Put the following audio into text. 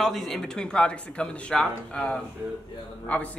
All these in-between projects that come in the shop. Obviously.